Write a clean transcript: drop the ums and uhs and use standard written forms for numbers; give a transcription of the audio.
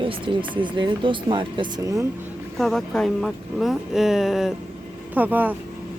Göstereyim sizlere. Dost markasının tava kaymaklı tava.